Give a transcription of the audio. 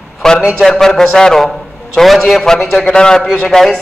Furniture પર ઘસારો જોવા જઈએ, ફર્નિચર કેટલાનું આપ્યું છે ગાઈસ?